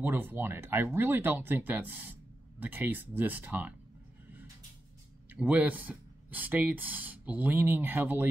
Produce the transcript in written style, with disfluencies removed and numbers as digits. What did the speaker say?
Would have won it. I really don't think that's the case this time. With states leaning heavily